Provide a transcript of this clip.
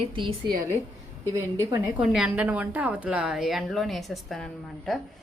తీసేయాలి. ఇవి ఎండిపోయినాయి. కొన్ని ఎండను ఉంటే అవతల ఎండలోనే వేసేస్తాను అనమాట.